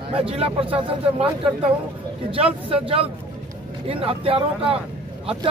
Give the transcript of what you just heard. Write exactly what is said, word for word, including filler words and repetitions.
मैं जिला प्रशासन से मांग करता हूं कि जल्द से जल्द इन हत्यारों का हत्या।